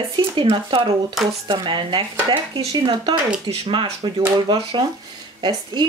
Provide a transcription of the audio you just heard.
Szintén a tarót hoztam el nektek, és én a tarót is máshogy olvasom. Ezt